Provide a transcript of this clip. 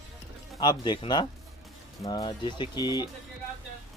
अब देखना ना, जैसे कि।